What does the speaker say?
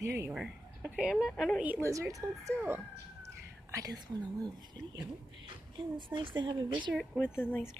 There you are. Okay, I don't eat lizards. Hold still. I just want a little video. And it's nice to have a visitor with a nice